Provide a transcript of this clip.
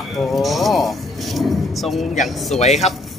โอ้ ทรงอย่างสวยครับ